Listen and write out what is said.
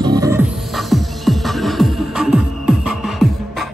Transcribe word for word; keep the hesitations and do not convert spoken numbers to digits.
(no speech)